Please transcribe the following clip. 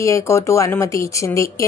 Court అనుమతి ఇచ్చింది.